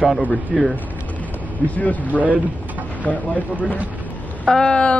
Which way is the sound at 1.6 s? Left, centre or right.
Left.